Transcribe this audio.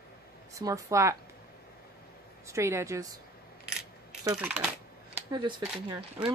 Some more flat, straight edges, stuff like that. It just fits in here.